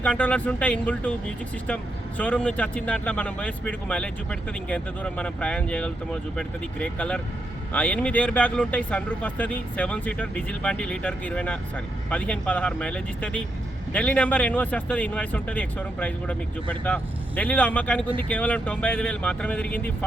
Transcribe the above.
Controllers ఉంటాయి. Inbuilt music system. Showroom నుంచి వచ్చిన దాంట్లో మనం పోయే స్పీడ్కు మైలేజ్ చూపెడుతుంది. ఇంకా ఎంత దూరం మనం ప్రయాణం చేయగలుగుతామో చూపెడుతుంది. గ్రే కలర్, 8 ఎయిర్ బ్యాగులు ఉంటాయి. సన్ రూఫ్ వస్తుంది. 7 సీటర్ డీజిల్ బండి. లీటర్కి 20, సారీ, 15-16 మైలేజ్ ఇస్తుంది. ఢిల్లీ నెంబర్, ఎన్ఓసి వస్తుంది, ఇన్వాయిస్ ఉంటుంది. ఎక్స్షోరూమ్ ప్రైస్ కూడా మీకు చూపెడతా. ఢిల్లీలో అమ్మకానికి ఉంది. కేవలం 95,000 మాత్రమే తిరిగింది.